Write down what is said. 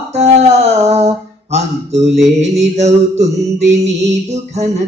అంతులేనిదవుతుంది నీదు ఘనత.